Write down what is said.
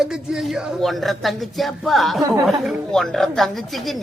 தங்கச்சி ஐயா. ஒன்றரை தங்கச்சி அப்பா, ஒன்றரை தங்கச்சிக்கு.